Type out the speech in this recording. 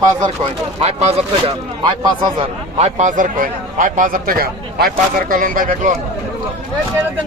5000 কয়, আয় 5000 টাকা, আয় 5000, আয় 5000 কয়, আয় 5000 টাকা, আয় 5000 কলন ভাই বেগলন।